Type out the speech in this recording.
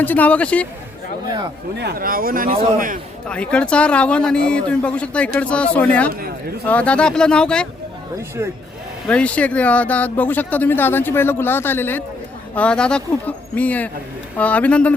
त्यांची नावं कशी? रावण आणि सोन्या. इकडचा रावण आणि तुम्ही बघू शकता इकडचा सोन्या. दादा, आपलं नाव काय? रईस शेख. बघू शकता तुम्ही, दादांची बैल गुलाबात आलेले आहेत. दादा, खूप मी अभिनंदन.